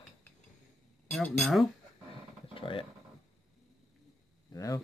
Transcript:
I don't know. Let's try it. No.